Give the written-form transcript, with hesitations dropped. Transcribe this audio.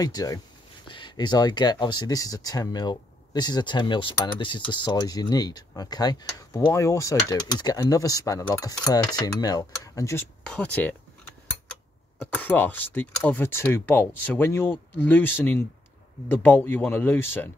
I do is I get, obviously this is a 10 mil, this is a 10 mil spanner, this is the size you need, okay? But what I also do is get another spanner, like a 13 mil, and just put it across the other two bolts. So when you're loosening the bolt you want to loosen,